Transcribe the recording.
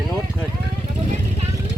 รถเลย